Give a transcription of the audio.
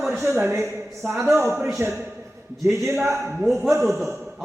वर्ष झाले साधं ऑपरेशन जेजेला मोफत होतं.